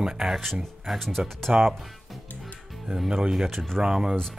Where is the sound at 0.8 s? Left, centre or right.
Centre.